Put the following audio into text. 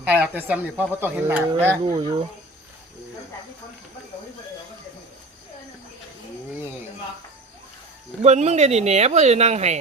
ถ่ายเอาแต่ซ้ำนี่พ่อบ่ต้องเห็นหน้า เออ นะ รู้อยู่ นี่ เบิ่นมึงเดี๋ยวนี้แหน่บ่ได้นั่งให้